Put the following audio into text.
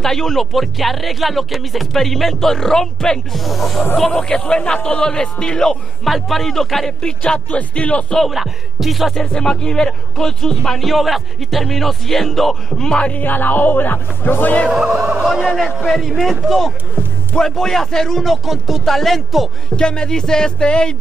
31, porque arregla lo que mis experimentos rompen. Como que suena todo el estilo, mal parido carepicha, tu estilo sobra. Quiso hacerse MacGyver con sus maniobras y terminó siendo María la obra. Yo soy el experimento, pues voy a hacer uno con tu talento. ¿Qué me dice este? Ey,